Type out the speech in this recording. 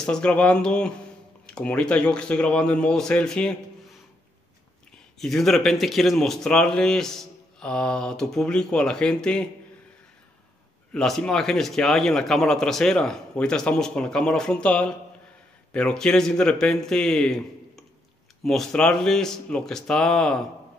Estás grabando, como ahorita yo que estoy grabando en modo selfie, y de repente quieres mostrarles a tu público, a la gente, las imágenes que hay en la cámara trasera. Ahorita estamos con la cámara frontal, pero quieres de repente mostrarles lo que está.